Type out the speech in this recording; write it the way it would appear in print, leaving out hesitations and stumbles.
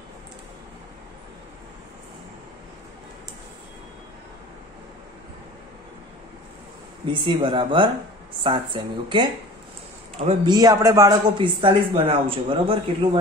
BC બરાબર 7 semi. Okay, હવે બી આપણે બાળકો 45 બનાવવું છે, બરોબર? કેટલું?